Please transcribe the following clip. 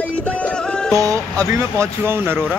तो अभी मैं पहुंच चुका हूँ नरोरा।